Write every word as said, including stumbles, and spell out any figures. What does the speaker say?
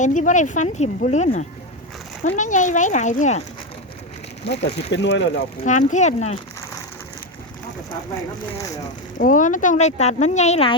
มที่บ่ได้ฟันถิ่มผู้ลื่นน่ะ มันมันใหญ่ไว้หลายเท่ มันก็สิเป็นหน่วยแล้วแหล้วปู ขามเทศน่ะ เขาก็ตัดไว้ครับแน่แล้ว โอ้ยมันต้องได้ตัดมันใหญ่หลาย